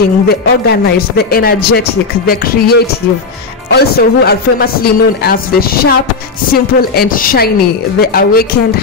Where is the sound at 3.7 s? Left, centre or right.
Left.